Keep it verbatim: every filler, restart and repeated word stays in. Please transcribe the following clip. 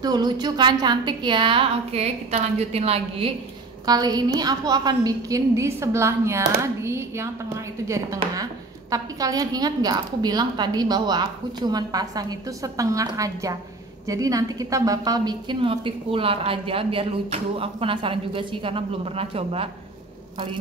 Tuh lucu kan, cantik ya. Oke, kita lanjutin lagi. Kali ini aku akan bikin di sebelahnya, di yang tengah itu jari tengah. Tapi kalian ingat nggak aku bilang tadi bahwa aku cuman pasang itu setengah aja. Jadi nanti kita bakal bikin motif ular aja biar lucu. Aku penasaran juga sih karena belum pernah coba. Kali ini.